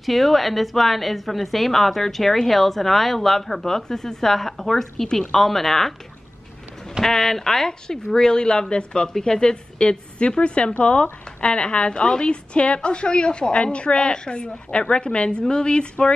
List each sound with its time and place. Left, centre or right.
0.0 s a woman's voice: centre
7.1 s a woman's voice: centre